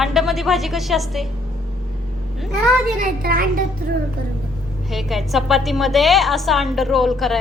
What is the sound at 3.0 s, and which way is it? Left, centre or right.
Speech, right.